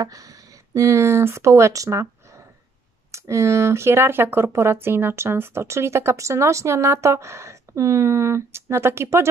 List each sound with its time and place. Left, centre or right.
0.0 s speech: right
0.7 s speech: right
3.1 s speech: right